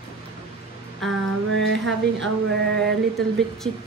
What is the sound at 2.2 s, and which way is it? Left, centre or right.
Speech, right.